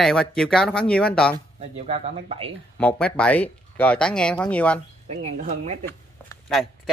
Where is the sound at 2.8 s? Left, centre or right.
Centre.